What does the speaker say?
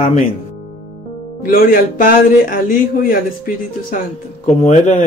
Amén. Gloria al Padre, al Hijo y al Espíritu Santo. Como era en